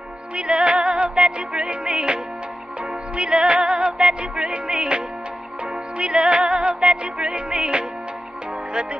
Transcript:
Sweet love that you bring me, sweet love that you bring me, sweet love that you bring me. Cut through.